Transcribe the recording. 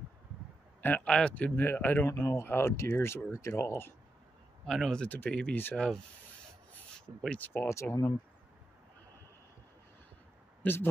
And I have to admit, I don't know how deers work at all. I know that the babies have white spots on them. There's a